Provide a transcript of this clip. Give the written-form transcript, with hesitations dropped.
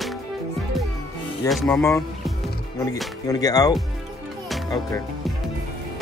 Yes, mama. You wanna get out? Okay.